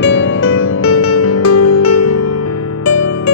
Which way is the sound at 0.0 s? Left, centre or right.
Left.